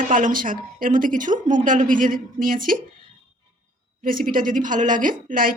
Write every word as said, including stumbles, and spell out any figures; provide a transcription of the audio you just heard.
পালং শাক, এর মধ্যে কিছু মুগ ডালও ভিজিয়ে নিয়েছি। রেসিপিটা যদি ভালো লাগে লাইক।